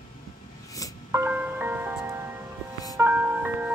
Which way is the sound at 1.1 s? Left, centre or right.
Right.